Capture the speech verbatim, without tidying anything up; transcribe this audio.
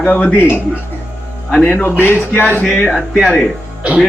આગળ વધી શકીએ. અને એનો બેઝ ક્યાં છે અત્યારે?